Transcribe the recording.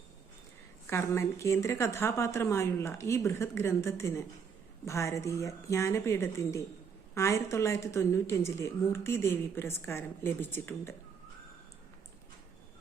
കർണൻ കേന്ദ്ര കഥാപാത്രമായുള്ള ഈ ബൃഹത് ഗ്രന്ഥത്തിന് ഭാരതീയ ജ്ഞാനപീഠത്തിന്റെ 1995 മൂർത്തിദേവി പുരസ്കാരം ലഭിച്ചിട്ടുണ്ട്.